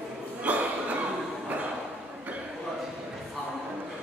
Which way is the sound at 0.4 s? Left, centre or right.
Right.